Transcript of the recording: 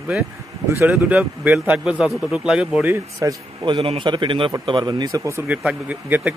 দুই সাইডে দুটো বেল্ট থাকবে, যা যতটুকু লাগে বডি সাইজ প্রয়োজন অনুসারে ফিটিং করে পড়তে পারবেন। নিচে প্রচুর গেট থাকবে, গেটটা।